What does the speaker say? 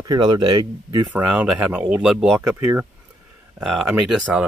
Here the other day, goof around. I had my old lead block up here. I made this out